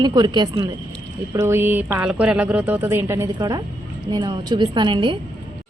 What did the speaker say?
కొరికేస్తుంది. ఇప్పుడు ఈ పాలకూర ఎలా గ్రోత్ అవుతుంది ఏంటనేది కూడా నేను చూపిస్తానండి.